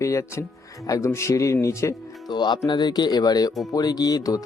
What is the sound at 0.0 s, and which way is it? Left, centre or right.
Speech, left.